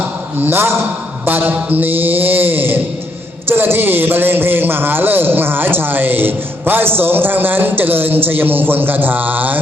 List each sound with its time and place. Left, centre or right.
0.3 s a man's voice: right